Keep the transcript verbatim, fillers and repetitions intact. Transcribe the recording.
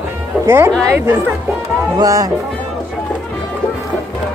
כן? ראית? וואי.